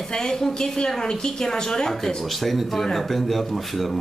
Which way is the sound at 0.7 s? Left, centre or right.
Left.